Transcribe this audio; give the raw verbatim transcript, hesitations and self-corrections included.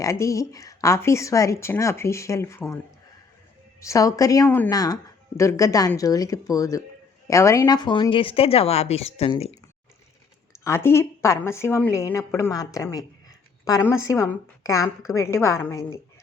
అది office వారిచ్చిన official phone. సౌకర్యం ఉన్నా దుర్గ దాని జోలికి పోదు. ఎవరైనా ఫోన్ చేస్తే జవాబిస్తుంది. అది పరమశివం లేనప్పుడు మాత్రమే. పరమశివం క్యాంపుకి వెళ్ళి వారమైంది.